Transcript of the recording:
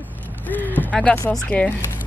I got so scared.